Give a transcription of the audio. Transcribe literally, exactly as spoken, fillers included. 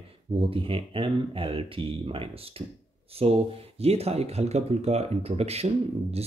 वो होती हैं M L T minus two. So ये था एक हल्का फुल्का इंट्रोडक्शन जिस।